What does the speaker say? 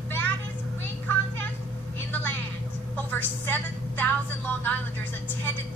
Baddest wing contest in the land. Over 7,000 Long Islanders attended.